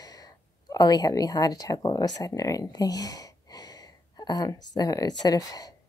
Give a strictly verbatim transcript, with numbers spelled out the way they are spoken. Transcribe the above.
Ollie having a heart attack all of a sudden or anything. Um, so it's sort of.